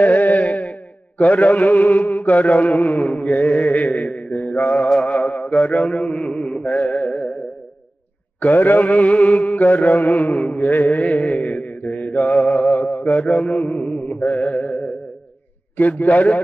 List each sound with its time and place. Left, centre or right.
0.0 s a sound: left
5.0 s mantra: left
8.4 s mantra: left